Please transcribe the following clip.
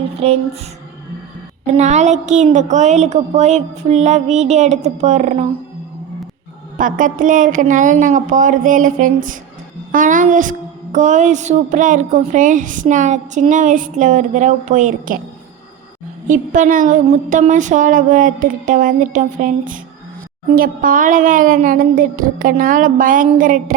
Friends. ஒரு நாளைக்கு இந்த கோயிலுக்கு போய் ஃபுல்லாக வீடியோ எடுத்து போடுறோம். பக்கத்தில் இருக்கனால நாங்கள் போகிறதே இல்லை ஃப்ரெண்ட்ஸ். ஆனால் அந்த கோவில் சூப்பராக இருக்கும் ஃப்ரெண்ட்ஸ். நான் சின்ன வயசில் ஒரு தடவை போயிருக்கேன். இப்போ நாங்கள் முத்தம்ம சோழபுரத்துக்கிட்ட வந்துட்டோம் ஃப்ரெண்ட்ஸ். இங்கே பால வேலை நடந்துகிட்ருக்கனால பயங்கர.